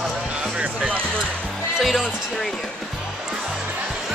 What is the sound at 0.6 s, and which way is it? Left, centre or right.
Music, right.